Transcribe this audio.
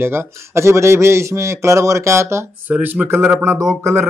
मिलेगा। अच्छा बताइए भैया, इसमें कलर वगैरह क्या आता है? सर इसमें कलर अपना दो कलर।